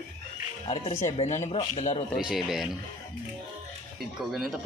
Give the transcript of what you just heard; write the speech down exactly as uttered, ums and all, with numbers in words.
Ari thirty-seven na ni bro, dala roto. thirty-seven. Iko ganito.